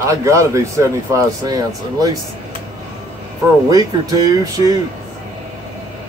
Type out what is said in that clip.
I gotta do 75 cents, at least for a week or two, shoot.